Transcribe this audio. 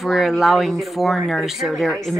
We're allowing foreigners or their